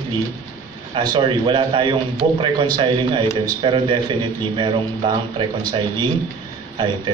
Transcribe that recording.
Sorry, wala tayong book reconciling items, pero definitely merong bank reconciling items.